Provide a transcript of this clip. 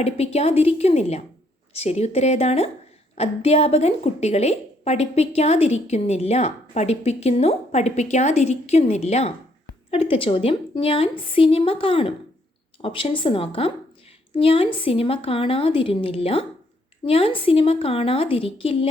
പഠിപ്പിക്കാതിരിക്കുന്നില്ല. ശരി ഉത്തരം ഏതാണ്? അധ്യാപകൻ കുട്ടികളെ പഠിപ്പിക്കാതിരിക്കുന്നില്ല. പഠിപ്പിക്കുന്നു, പഠിപ്പിക്കാതിരിക്കുന്നില്ല. അടുത്ത ചോദ്യം, ഞാൻ സിനിമ കാണും. ഓപ്ഷൻസ് നോക്കാം. ഞാൻ സിനിമ കാണാതിരുന്നില്ല, ഞാൻ സിനിമ കാണാതിരിക്കില്ല.